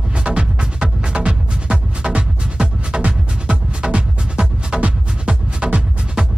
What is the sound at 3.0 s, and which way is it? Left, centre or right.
Music, right.